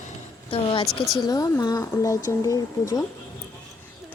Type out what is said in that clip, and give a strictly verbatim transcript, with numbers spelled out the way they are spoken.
তো আজকে ছিল মা উলাইচণ্ডীর পুজো।